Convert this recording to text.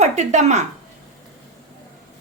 పట్టుద్దమ్మా.